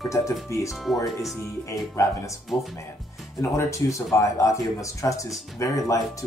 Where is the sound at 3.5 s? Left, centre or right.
Left.